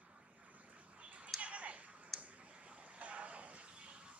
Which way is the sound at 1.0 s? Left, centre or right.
Right.